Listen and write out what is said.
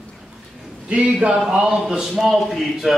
D got all of the small pizza.